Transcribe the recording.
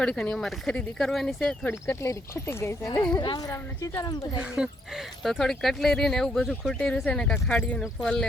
થોડી ઘણી અમારે ખરીદી કરવાની છે. થોડી કટલેરી ખૂટી ગઈ છે ને. રામ રામ ને સીતારામ બધા. તો થોડી કટલેરી ને એવું બધું ખૂટી રહ્યું છે ને, કાંઈ ખાડીયું ને ફોલ.